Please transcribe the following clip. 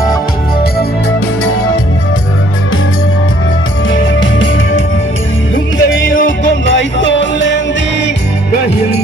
Lungdei u kom lai tawn leng ding, ka hin